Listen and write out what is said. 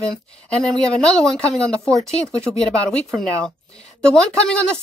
And then we have another one coming on the 14th, which will be at about a week from now. The one coming on the